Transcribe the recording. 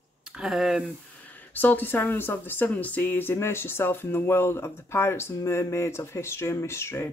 Salty Sirens of the Seven Seas, immerse yourself in the world of the pirates and mermaids of history and mystery.